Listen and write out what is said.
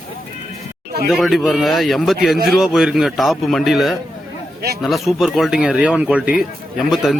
இந்த குவாலிட்டி பாருங்க, 85 ரூபா போயிருக்குங்க டாப்பு மண்டியில். நல்லா சூப்பர் குவாலிட்டிங்க, ரியாவன் குவாலிட்டி 85.